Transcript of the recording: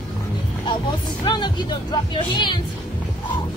Elbows in front of you, don't drop your hands.